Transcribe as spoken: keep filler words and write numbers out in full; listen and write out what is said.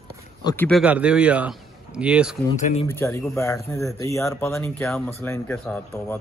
और की पे कर दे हो यार, ये सुकून से नहीं बेचारी को बैठने देते यार, पता नहीं क्या मसला है इनके साथ। तौबा।